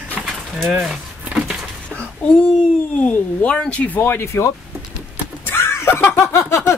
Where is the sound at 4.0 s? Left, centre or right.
Left.